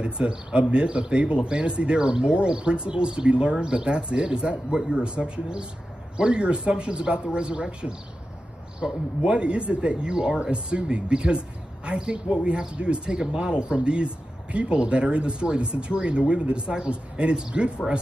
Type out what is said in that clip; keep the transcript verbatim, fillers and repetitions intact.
It's a, a myth, a fable, a fantasy. There are moral principles to be learned, but that's it. Is that what your assumption is? What are your assumptions about the resurrection? What is it that you are assuming? Because I think what we have to do is take a model from these people that are in the story, the centurion, the women, the disciples, and it's good for us.